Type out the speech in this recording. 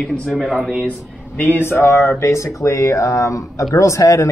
You can zoom in on these. These are basically a girl's head and a